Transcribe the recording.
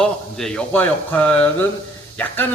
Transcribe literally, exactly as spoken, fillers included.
이제 여과 역할은 약간은.